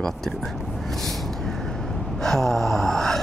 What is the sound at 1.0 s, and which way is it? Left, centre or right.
Vehicle, centre.